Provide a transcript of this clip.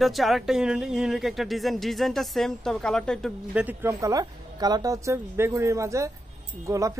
এটা হচ্ছে আরেকটা ইউনিক একটা ডিজাইন, ডিজাইনটা সেম, তবে কালারটা একটু ব্যতিক্রম কালার। কালারটা হচ্ছে বেগুনির মাঝে গোলাপি।